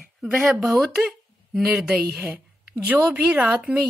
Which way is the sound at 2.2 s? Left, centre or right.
Right.